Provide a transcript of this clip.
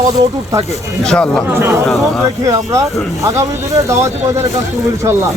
আমাদের অটুট থাকে ইনশাআল্লাহ। রেখে আমরা আগামী দিনে দাওয়াতি ময়দানে কাজ করবো ইনশাআল্লাহ।